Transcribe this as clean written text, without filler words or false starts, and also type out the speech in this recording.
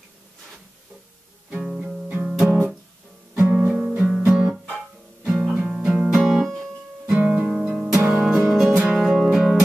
(no speech)